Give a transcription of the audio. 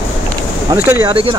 अनुष्का जी यहाँ देखिए ना।